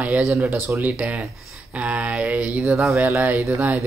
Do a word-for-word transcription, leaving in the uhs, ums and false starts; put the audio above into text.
ஏஜென்ட்டுகிட்ட சொல்லிட்டேன், இது தான் வேலை, இது தான் இது.